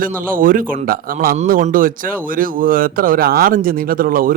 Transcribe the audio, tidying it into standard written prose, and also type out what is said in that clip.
നിന്നുള്ള ഒരു കൊണ്ട നമ്മൾ അന്ന് കൊണ്ടുവച്ച ഒരു 6 ഇഞ്ച് നീളത്തിലുള്ള ഒരു